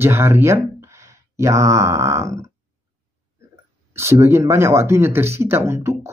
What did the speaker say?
Harian yang sebagian banyak waktunya tersita untuk